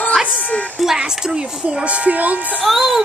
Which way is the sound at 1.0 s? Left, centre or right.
Centre.